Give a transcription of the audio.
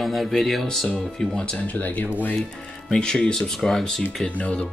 On that video, so if you want to enter that giveaway, make sure you subscribe so you could know the